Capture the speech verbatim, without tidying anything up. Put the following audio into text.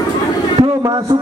त्यो मासु।